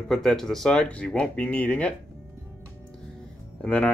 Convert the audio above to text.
Put that to the side because you won't be needing it. And then I